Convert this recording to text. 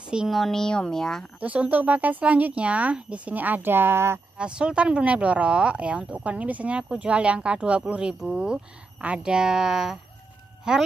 Syngonium ya. Terus untuk paket selanjutnya di sini ada Sultan Brunei Blorok ya. Untuk ukuran ini biasanya aku jual di angka 20.000. Ada